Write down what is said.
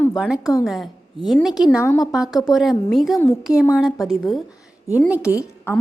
வணக்கங்க. இன்னைக்கு நாம் பார்க்க போகிற மிக முக்கியமான பதிவு, இன்னைக்கு.